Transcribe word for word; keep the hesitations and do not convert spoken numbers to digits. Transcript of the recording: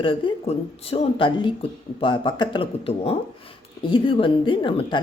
கொஞ்சம் தள்ளி குத் ப பக்கத்தில் குத்துவோம். இது வந்து நம்ம தள்ளி.